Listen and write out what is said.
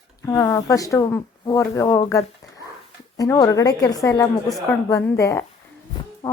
First ಹೊರ್ಗೆ ಹೋಗೋದು ಏನು ಹೊರಗಡೆ ಕೆಲಸ ಎಲ್ಲ ಮುಗಿಸ್ಕೊಂಡು ಬಂದೆ.